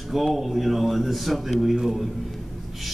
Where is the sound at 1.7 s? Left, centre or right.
Centre.